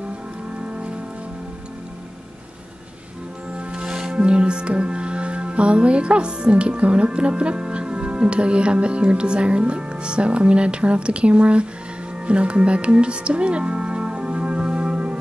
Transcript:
And you just go all the way across and keep going up and up and up until you have it your desired length. So I'm going to turn off the camera and I'll come back in just a minute.